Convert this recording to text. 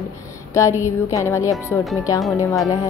का रिव्यू के आने वाले एपिसोड में क्या होने वाला है।